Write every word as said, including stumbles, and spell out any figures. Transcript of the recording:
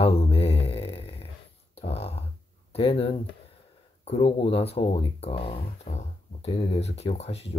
다음에, 자, then은 그러고 나서니까, 자, 뭐 then에 대해서 기억하시죠?